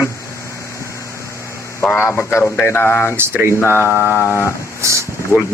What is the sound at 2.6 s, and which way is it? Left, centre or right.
Mantra, left.